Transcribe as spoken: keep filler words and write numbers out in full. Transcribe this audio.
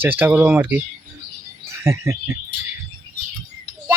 চেষ্টা করবো আর কি।